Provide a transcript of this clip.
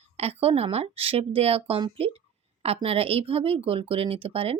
এখন আমার শেপ দেওয়া কমপ্লিট। আপনারা এইভাবেই গোল করে নিতে পারেন।